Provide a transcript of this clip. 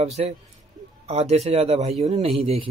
से आधे से ज़्यादा भाइयों ने नहीं देखी।